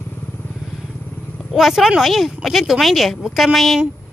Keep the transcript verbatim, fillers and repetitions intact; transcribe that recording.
Wah, seronoknya. Macam tu main dia. Bukan main.